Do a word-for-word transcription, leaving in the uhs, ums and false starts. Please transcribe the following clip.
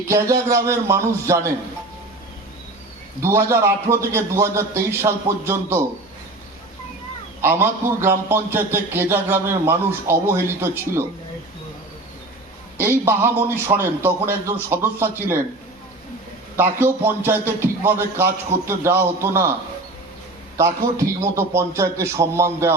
কেজা গ্রামের মানুষ জানেন, দু হাজার আঠেরো থেকে দু হাজার তেইশ সাল পর্যন্ত আমাদপুর গ্রাম পঞ্চায়েতে কেজা গ্রামের মানুষ অবহেলিত ছিল। এই বাহামণি সরেন তখন একজন সদস্য ছিলেন, তাকেও পঞ্চায়েতে ঠিকভাবে কাজ করতে দেওয়া হতো না, তাকেও ঠিকমতো পঞ্চায়েতে সম্মান দেওয়া।